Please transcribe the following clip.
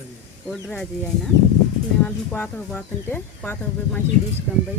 ఒడ్రాజు ఆయన. మేమంతా కోతకు పోతుంటే కోతకు పోయి మంచిగా తీసుకొని పోయి.